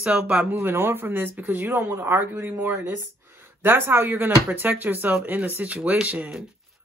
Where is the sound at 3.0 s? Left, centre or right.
Right.